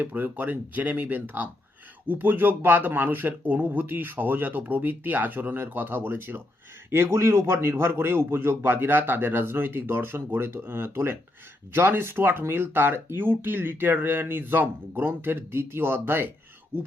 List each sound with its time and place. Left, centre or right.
0.0 s speech: right